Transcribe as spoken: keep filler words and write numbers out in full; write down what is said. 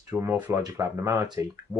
to a morphological abnormality.